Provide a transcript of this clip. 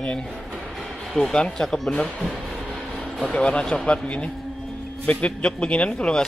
Ini. Tuh kan cakep bener. Pakai warna coklat begini. Backlit jok beginian kalau nggak